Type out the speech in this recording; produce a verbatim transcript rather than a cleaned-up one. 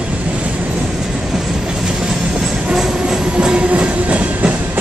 (no speech)